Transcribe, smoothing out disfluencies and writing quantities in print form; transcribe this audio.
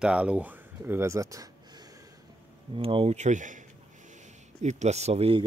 Álló övezet. Na, úgyhogy itt lesz a vége.